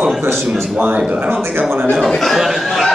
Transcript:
Question was why, but I don't think I want to know.